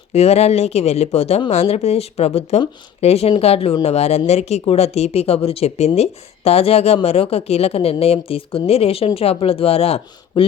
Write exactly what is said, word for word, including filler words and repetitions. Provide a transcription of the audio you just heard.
వివరాల్లోకి వెళ్ళిపోదాం. ఆంధ్రప్రదేశ్ ప్రభుత్వం రేషన్ కార్డులు ఉన్న వారందరికీ కూడా తీపి కబురు చెప్పింది. తాజాగా మరొక కీలక నిర్ణయం తీసుకుంది. రేషన్ షాపుల ద్వారా.